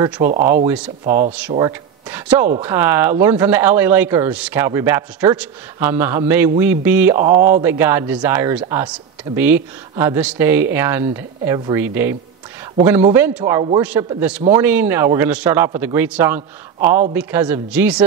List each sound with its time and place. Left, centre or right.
0.2 s speech: centre
0.7 s speech: centre